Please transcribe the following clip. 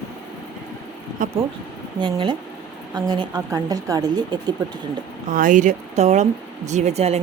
അപ്പോൾ ഞങ്ങൾ അങ്ങനെ ആ കണ്ടൽക്കാടിൽ എത്തിപ്പെട്ടിട്ടുണ്ട്. 1000-ത്തോളം ജീവജാലങ്ങൾ.